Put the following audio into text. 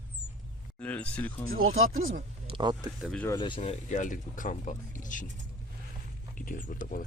Silikon. Siz olta attınız mı? Attık da biz öylesine geldik bu kampa için. Gidiyoruz burada balık.